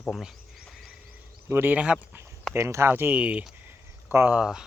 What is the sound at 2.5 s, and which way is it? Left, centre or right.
Speech, right.